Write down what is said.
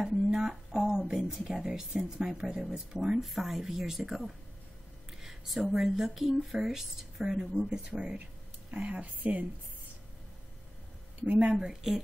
Have not all been together since my brother was born 5 years ago. So we're looking first for an AWUBIS word. I have since. Remember, it